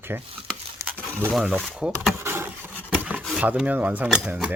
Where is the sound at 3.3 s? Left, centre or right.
Right.